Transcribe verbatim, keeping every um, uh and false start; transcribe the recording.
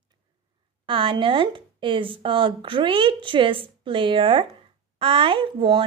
Anand is a great chess player. I want.